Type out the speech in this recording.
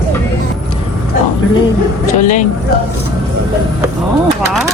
Oh, Chuling. Oh, wow.